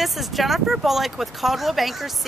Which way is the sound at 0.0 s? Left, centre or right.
Centre.